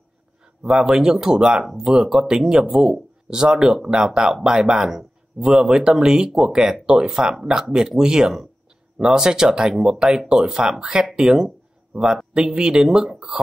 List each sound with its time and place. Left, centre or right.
0.7 s speech: centre
12.4 s speech: centre